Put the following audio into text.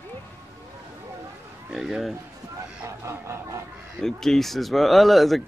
There you go. The geese as well. Oh look, there's a